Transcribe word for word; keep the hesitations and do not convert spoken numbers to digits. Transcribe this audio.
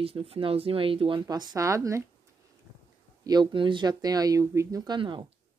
No finalzinho aí do ano passado, né? E alguns já tem aí o vídeo no canal.